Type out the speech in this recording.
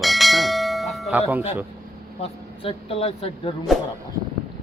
হ্যাঁ, হাফ অংশ। চারতলায় চারটা রুম করা।